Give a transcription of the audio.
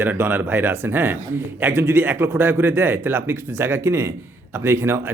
যারা ডনার ভাইরা আছেন, হ্যাঁ, একজন যদি 1 লক্ষ টাকা করে দেয়, তাহলে আপনি কিছু জায়গা কিনে আপনি এখানে।